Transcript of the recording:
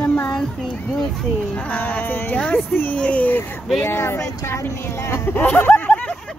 Naman si Juicy. Ah, si Josie. Ayan. Welcome my channel.